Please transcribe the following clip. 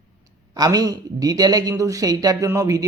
আমি ডিটেলে কিন্তু সেইটার জন্য ভিডিও।